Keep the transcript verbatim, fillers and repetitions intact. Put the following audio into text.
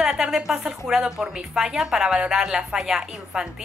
De la tarde pasa el jurado por mi falla para valorar la falla infantil.